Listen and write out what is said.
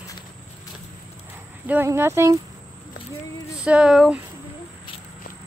Doing nothing. So.